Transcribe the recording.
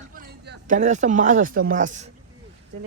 त्यांना जास्त मांस असतं, मांस.